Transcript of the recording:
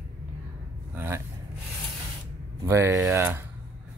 Đấy. Về.